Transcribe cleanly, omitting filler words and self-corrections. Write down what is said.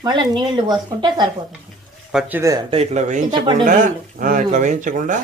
మళ్ళీ నీళ్లు పోసుకుంటే సరిపోతుంది. పచ్చిదే అంటే ఇట్లా వేయించకుండా, ఇట్లా వేయించకుండా.